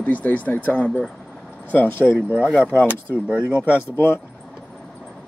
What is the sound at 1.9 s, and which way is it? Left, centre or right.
Speech, left.